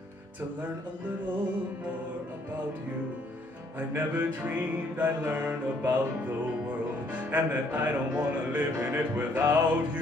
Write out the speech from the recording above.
To learn a little more about you. I never dreamed I'd learn about the world and that I don't want to live in it without you.